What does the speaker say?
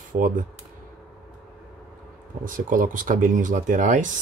Foda. Então você coloca os cabelinhos laterais.